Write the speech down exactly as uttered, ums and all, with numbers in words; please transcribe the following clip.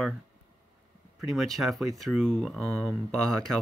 Pretty much halfway through um, Baja California.